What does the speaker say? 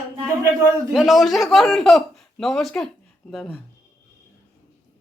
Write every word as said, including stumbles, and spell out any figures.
না, নমস্কার করো, নমস্কার। দাঁড়া।